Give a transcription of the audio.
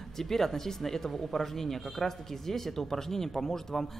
Теперь относительно этого упражнения. Как раз таки здесь это упражнение поможет вам.